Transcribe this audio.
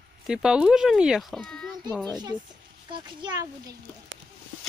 Ты по лужам ехал? Смотрите, Молодец. Сейчас, как я буду ехать.